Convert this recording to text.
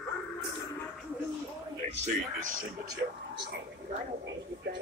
They say this cemetery is haunted.